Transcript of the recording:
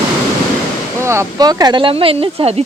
ഓ, അപ്പോ കടലമ്മ എന്നെ.